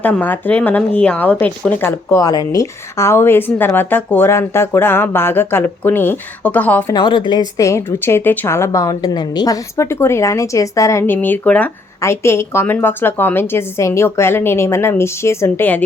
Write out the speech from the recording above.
మాత్రమే మనం ఈ ఆవ పెట్టుకుని కలుపుకోవాలండి. ఆవ వేసిన తర్వాత కూర అంతా కూడా బాగా కలుపుకుని ఒక half an hour వదిలేస్తే రుచి అయితే చాలా బాగుంటుందండి. పనసపట్టు కూర ఇలానే చేస్తారండి మీరు కూడా? అయితే కామెంట్ బాక్స్లో కామెంట్ చేసేసేయండి. ఒకవేళ నేను ఏమన్నా మిస్ చేసి ఉంటే అది.